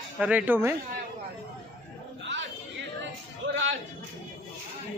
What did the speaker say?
रेटों में।